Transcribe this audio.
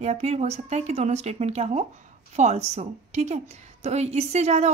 या फिर हो सकता है कि दोनों स्टेटमेंट क्या हो, फॉल्स हो, ठीक है। तो इससे ज़्यादा।